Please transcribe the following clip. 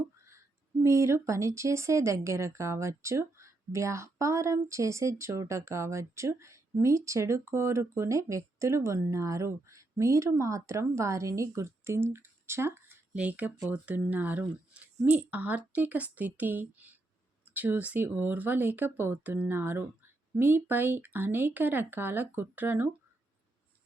మీరు పనిచేసే దగ్గర కావచ్చు, వ్యాపారం చేసే చోట కావచ్చు, మీ చెడు కోరుకునే వ్యక్తులు ఉన్నారు. మీరు మాత్రం వారిని గుర్తించలేకపోతున్నారు. మీ ఆర్థిక స్థితి చూసి ఓర్వలేకపోతున్నారు. మీపై అనేక రకాల కుట్రను.